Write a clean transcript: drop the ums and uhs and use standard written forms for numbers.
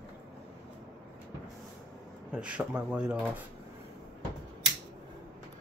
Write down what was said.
I'm gonna shut my light off.